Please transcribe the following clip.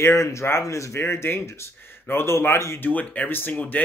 Errand driving is very dangerous. And although a lot of you do it every single day,